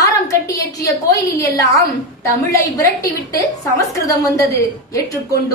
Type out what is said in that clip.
கட்டி ஏற்றிய கோயிலில் எல்லாம் தமிழை விரட்டிவிட்டு சமஸ்கிருதம் வந்தது. ஏற்றுக்கொண்டு.